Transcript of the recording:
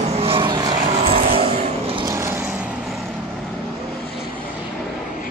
(no speech)